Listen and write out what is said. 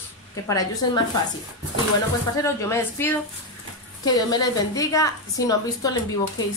Que para ellos es más fácil. Y bueno, pues parceros, yo me despido. Que Dios me les bendiga. Si no han visto el en vivo que hice